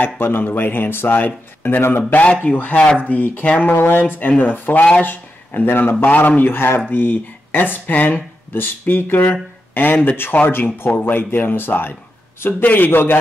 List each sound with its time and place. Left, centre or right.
0.0 s speech: left
2.4 s speech: left
6.0 s speech: left
10.3 s speech: left